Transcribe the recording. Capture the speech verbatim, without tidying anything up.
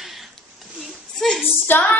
Stop!